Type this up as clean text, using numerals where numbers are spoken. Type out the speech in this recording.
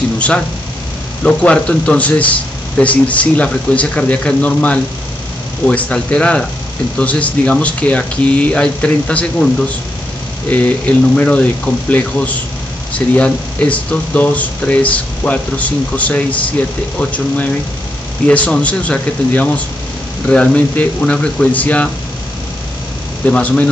Sinusal. Lo cuarto, entonces, decir si la frecuencia cardíaca es normal o está alterada. Entonces, digamos que aquí hay 30 segundos, el número de complejos serían estos: 2, 3, 4, 5, 6, 7, 8, 9, 10, 11, o sea que tendríamos realmente una frecuencia de más o menos.